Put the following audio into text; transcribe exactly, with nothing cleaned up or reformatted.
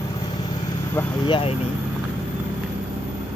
Bahaya ini.